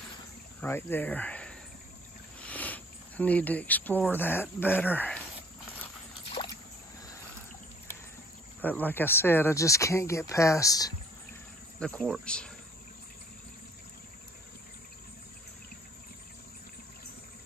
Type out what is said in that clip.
Right there. I need to explore that better. But like I said, I just can't get past the quartz.